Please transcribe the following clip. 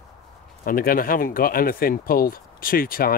And again, I haven't got anything pulled too tight.